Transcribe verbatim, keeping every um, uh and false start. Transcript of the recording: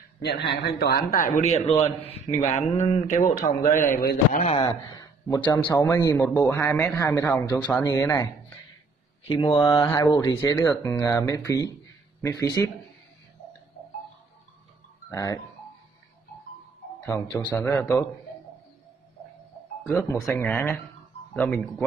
Nhận hàng thanh toán tại bưu điện luôn. Mình bán cái bộ thòng dây này với giá là một trăm sáu mươi nghìn một bộ hai mét hai mươi thòng chống xoắn như thế này. Khi mua hai bộ thì sẽ được miễn phí, miễn phí ship. Đấy. Thòng chống xoắn rất là tốt. Cước màu xanh lá nhé. Do mình cũng